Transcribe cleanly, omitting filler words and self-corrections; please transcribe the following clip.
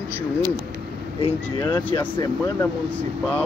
21 em diante, a Semana Municipal.